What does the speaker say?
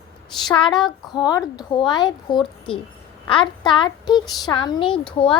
সারা ঘর ধোঁয়ায় ভর্তি, আর তার ঠিক সামনেই ধোঁয়া।